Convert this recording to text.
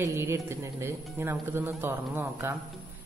LED എടുത്തിട്ടുണ്ട്. ഇനി നമുക്കിതൊന്ന് തുറന്ന് നോക്കാം.